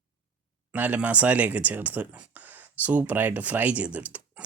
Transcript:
നല്ല മസാലയൊക്കെ ചേർത്ത് സൂപ്പറായിട്ട് ഫ്രൈ ചെയ്തെടുത്തു.